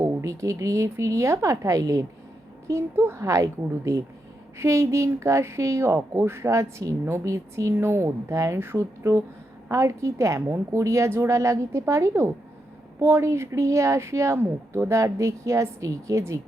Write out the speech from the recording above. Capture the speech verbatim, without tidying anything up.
গৌরীকে গৃহে ফিরিয়া পাঠাইলেন। কিন্তু হায় গুরুদেব, সেই দিনকার সেই অকস্মাৎ ছিন্ন বিচ্ছিন্ন অধ্যয়ন সূত্র আর কি তেমন করিয়া জোড়া লাগিতে পারিল? পরেশ গৃহে আসিয়া মুক্তদ্বার দেখিয়া স্ত্রীকে।